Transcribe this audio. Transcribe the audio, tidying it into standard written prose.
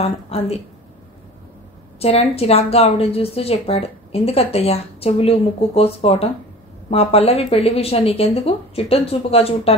అంది. చరణ్ చిరాగ్గా ఆవిడని చూస్తూ చెప్పాడు. ఎందుకత్తయ్యా చెవులు ముక్కు కోసుకోవటం? మా పల్లవి పెళ్లి విషయం నీకెందుకు? చుట్టం చూపుగా చూడటానికి.